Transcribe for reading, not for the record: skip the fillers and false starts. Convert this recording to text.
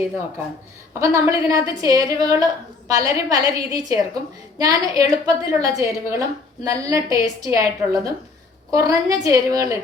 ചെയ്ത് നോക്കാം. അപ്പം നമ്മൾ ഇതിനകത്ത് ചേരുവകൾ പലരും പല രീതിയിൽ ചേർക്കും. ഞാൻ എളുപ്പത്തിലുള്ള ചേരുവകളും നല്ല ടേസ്റ്റി ആയിട്ടുള്ളതും കുറഞ്ഞ ചേരുവകൾ.